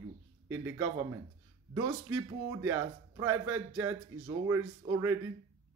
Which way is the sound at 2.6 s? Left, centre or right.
Centre.